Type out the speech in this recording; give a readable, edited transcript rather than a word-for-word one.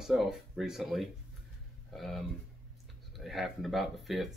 Myself recently. It happened about the 5th.